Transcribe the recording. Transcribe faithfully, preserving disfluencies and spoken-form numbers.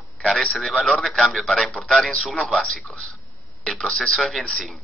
carece de valor de cambio para importar insumos básicos. El proceso es bien simple.